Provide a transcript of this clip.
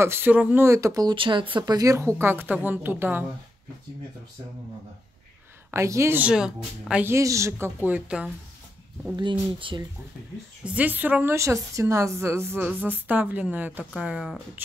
Все равно это получается поверху как-то вон туда. 5 метров все равно надо. А есть же какой-то удлинитель. Здесь все равно сейчас стена заставленная такая.